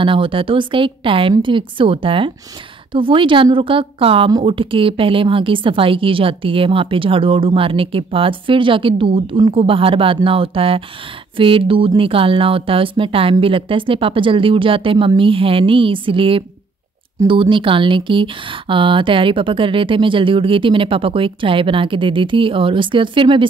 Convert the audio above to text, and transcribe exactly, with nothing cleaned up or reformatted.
होता है, तो उसका एक टाइम फिक्स होता है। तो वही जानवरों का काम, उठ के पहले वहाँ की सफाई की जाती है, वहाँ पे झाड़ू वाड़ू मारने के बाद फिर जाके दूध उनको बाहर बांधना होता है, फिर दूध निकालना होता है, उसमें टाइम भी लगता है। इसलिए पापा जल्दी उठ जाते हैं, मम्मी है नहीं, इसलिए दूध निकालने की तैयारी पापा कर रहे थे। मैं जल्दी उठ गई थी, मैंने पापा को एक चाय बना के दे दी थी और उसके बाद फिर मैं।